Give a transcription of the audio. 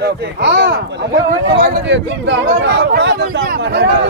हाँ।